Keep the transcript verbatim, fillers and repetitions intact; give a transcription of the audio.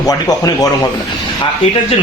Body কখনোই গরম হবে না। আর এটার যে